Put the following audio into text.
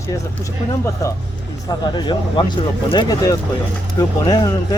에서 99년부터 이 사과를 영국 왕실로 보내게 되었고요. 그 보내는데.